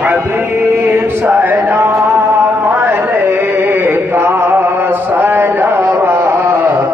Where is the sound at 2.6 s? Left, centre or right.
Right.